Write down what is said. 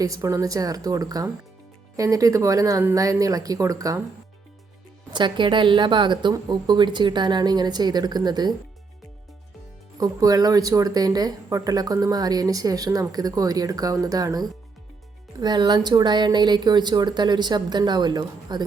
Teaspoon ഒന്ന് ചേർത്ത് കൊടുക്കാം. എന്നിട്ട് ഇതുപോലെ നന്നായി ഒന്ന് ഇളക്കി കൊടുക്കാം. ചക്കയുടെ എല്ലാ ഭാഗത്തും ഉപ്പ് പിടിച്ച് കിട്ടാനാണ് ഇങ്ങനെ ചെയ്തെടുക്കുന്നത്. ഉപ്പ് വെള്ളം ഒഴിച്ചു കൊടുത്തതിന്റെ പൊട്ടലൊക്കെ ഒന്ന് മാറിയതിന് ശേഷം നമുക്കിത് കോരിയെടുക്കാവുന്നതാണ്. വെള്ളം ചൂടായ എണ്ണയിലേക്ക് ഒഴിച്ചു കൊടുത്താൽ ഒരു ശബ്ദം ഉണ്ടാവുമല്ലോ, അത്.